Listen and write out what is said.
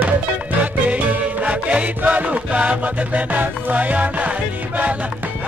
Nakei, nakei koluka motete, nazwa yo na libala.